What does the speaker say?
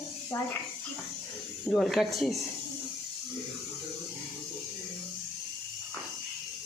জল খাচ্ছিস?